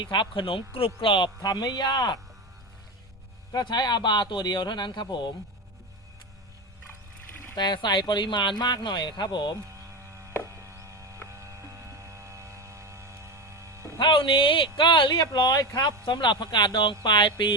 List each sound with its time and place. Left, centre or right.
0.0 s speech: left
1.4 s speech: left
3.5 s speech: left
7.5 s speech: left
10.4 s a sound: right
11.3 s vehicle: right
14.0 s speech: left
15.2 s speech: left